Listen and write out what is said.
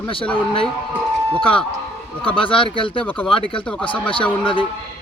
సమస్యలు ఉన్నాయి. ఒక బజారుకి వెళ్తే, ఒక వార్డుకి వెళ్తే ఒక సమస్య ఉన్నది.